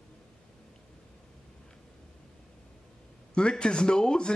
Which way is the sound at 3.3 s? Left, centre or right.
Left.